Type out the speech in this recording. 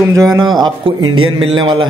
जो है ना आपको इंडियन मिलने वाला।